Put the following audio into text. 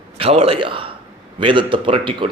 கவலையா? வேதத்தை புரட்டி கொண்டு.